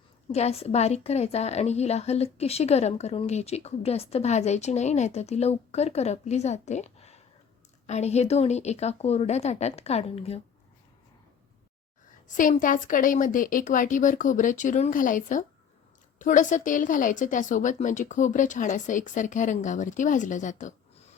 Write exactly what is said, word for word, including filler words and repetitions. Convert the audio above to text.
Gas बारीक करायचा आणि हिला हलकीशी गरम करून घ्यायची, खूप जास्त भाजायची नाही, नाहीतर ती लवकर करपली जाते. आणि हे दोन्ही एका कोरड्या ताटात काढून घेऊ. सेम त्याच कढईमध्ये एक वाटीभर खोबरं चिरून घालायचं, थोडंसं तेल घालायचं त्यासोबत, म्हणजे खोबरं छान असं एकसारख्या रंगावरती भाजलं जातं.